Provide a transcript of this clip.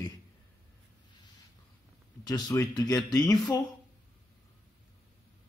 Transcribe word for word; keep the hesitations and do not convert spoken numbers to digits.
Just wait to get the info.